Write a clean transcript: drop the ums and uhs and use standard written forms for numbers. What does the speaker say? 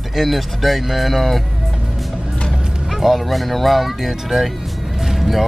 To end this today, man. All the running around we did today. You know,